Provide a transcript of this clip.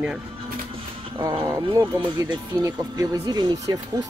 Много мы видов фиников привозили, не все вкусные.